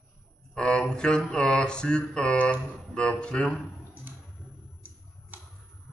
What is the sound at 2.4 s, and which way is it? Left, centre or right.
Speech, centre.